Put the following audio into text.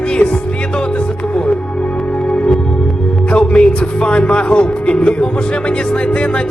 Мені слідувати за тобою. Help me to find my hope in you. Допоможи мені знайти надію.